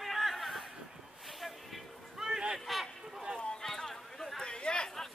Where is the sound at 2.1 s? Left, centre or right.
Right.